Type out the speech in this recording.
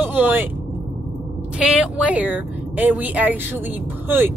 Want, can't wear, and we actually put